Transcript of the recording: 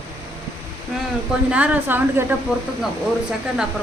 கொஞ்ச நேரம் சவுண்டு கேட்டால் பொறுத்துக்குங்க, ஒரு செகண்ட் அப்புறம்.